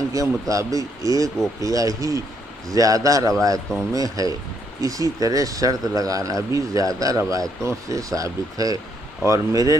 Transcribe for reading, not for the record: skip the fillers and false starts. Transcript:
के मुताबिक एक उक़िया ही ज़्यादा रवायतों में है। इसी तरह शर्त लगाना भी ज़्यादा रवायतों से साबित है और मेरे।